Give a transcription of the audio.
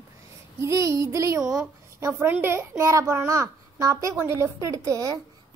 இதுலேயும் என் ஃப்ரெண்டு நேராக போகிறானா, நான் அப்படியே கொஞ்சம் லெஃப்ட் எடுத்து.